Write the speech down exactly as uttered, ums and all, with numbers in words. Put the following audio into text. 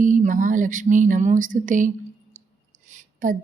మహాలక్ష్మి నమోస్తుతే. పద్మ.